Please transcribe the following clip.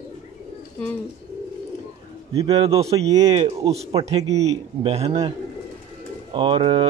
जी प्यारे दोस्तों, ये उस पट्ठे की बहन है और।